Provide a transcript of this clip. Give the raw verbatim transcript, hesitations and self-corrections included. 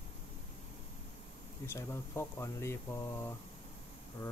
Disable fog only for.